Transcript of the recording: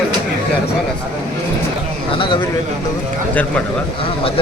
జరపమంటావా?